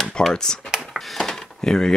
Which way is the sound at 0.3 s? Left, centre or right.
Centre.